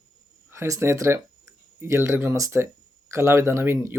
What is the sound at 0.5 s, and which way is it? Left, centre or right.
Speech, right.